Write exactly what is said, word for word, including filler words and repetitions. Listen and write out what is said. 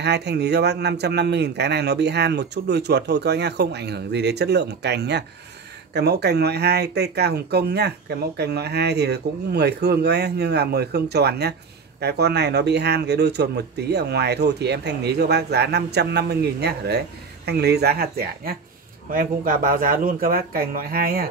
Hai thanh lý cho bác năm trăm năm mươi nghìn. Cái này nó bị han một chút đuôi chuột thôi các anh nhá, không ảnh hưởng gì đến chất lượng của cành nhá. Cái mẫu cành loại hai tê ca Hồng Kông nhá. Cái mẫu cành loại hai thì cũng mười khương các anh nhá, nhưng là mười khương tròn nhá. Cái con này nó bị han cái đuôi chuột một tí ở ngoài thôi thì em thanh lý cho bác giá năm trăm năm mươi nghìn nhá. Đấy, thanh lý giá hạt rẻ nhá. Và em cũng cả báo giá luôn các bác cành loại hai nhá.